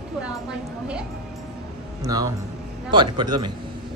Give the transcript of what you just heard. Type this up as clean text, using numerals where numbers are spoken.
Ela pode morrer? Não. Não? Pode também.